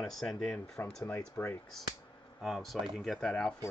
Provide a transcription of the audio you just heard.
To send in from tonight's breaks, so I can get that out for